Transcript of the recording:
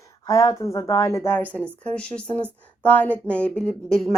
Hayatınıza dahil ederseniz karışırsınız. Dahil etmeyebilmez.